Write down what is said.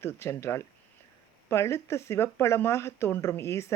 சென்றாள். பழுத்த சிவப்பழமாக தோன்றும்.